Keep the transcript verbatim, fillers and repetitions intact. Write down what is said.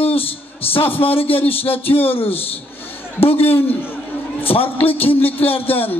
Safları genişletiyoruz. Bugün farklı kimliklerden,